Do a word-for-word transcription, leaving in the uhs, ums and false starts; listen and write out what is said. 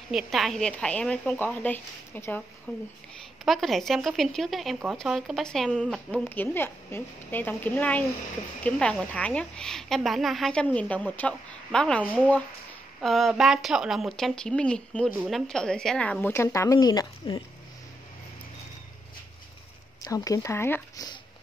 Hiện tại thì điện thoại em không có ở đây. Em cho không... Các bác có thể xem các phiên trước ấy, em có cho các bác xem mặt bông kiếm rồi ạ. Ừ. Đây dòng kiếm lai, kiếm vàng của Thái nhá. Em bán là hai trăm nghìn đồng một chậu. Bác nào mua uh, ba chậu là một trăm chín mươi nghìn, mua đủ năm chậu thì sẽ là một trăm tám mươi nghìn ạ. Ừ. Dòng kiếm Thái ạ.